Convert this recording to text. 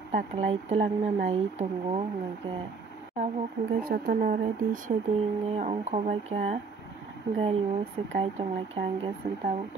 Taklai twlangna nai tongo hwnkhe. Tabuk hwnkhe jotono ready sedi wngwi ongkhorbaikha, gari o se kai tonglaikha, hwnkhe chwng tabuk.